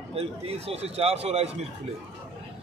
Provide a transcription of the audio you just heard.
करीब 300 से 400 rice mill खुले।